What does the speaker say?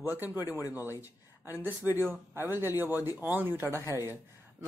Welcome to Automotive Knowledge, and in this video I will tell you about the all-new Tata Harrier.